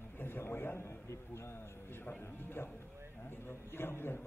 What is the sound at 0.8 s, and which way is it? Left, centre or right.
A man's voice, left.